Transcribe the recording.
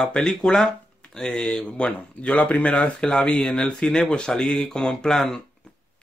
Película, bueno, yo la primera vez que la vi en el cine, pues salí como en plan,